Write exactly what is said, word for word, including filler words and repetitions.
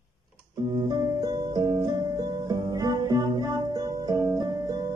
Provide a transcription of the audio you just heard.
(no speech)